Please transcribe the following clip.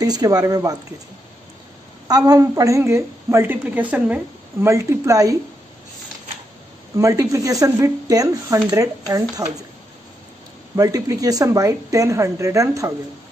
के बारे में बात की थी। अब हम पढ़ेंगे मल्टीप्लिकेशन में multiplication with 10, 100 and 1000, multiplication by 10, 100 and 1000।